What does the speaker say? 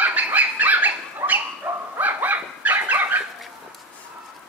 (no speech)